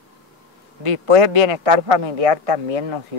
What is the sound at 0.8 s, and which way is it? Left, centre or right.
Speech, right.